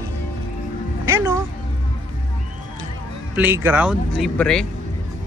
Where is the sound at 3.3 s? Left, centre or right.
Centre.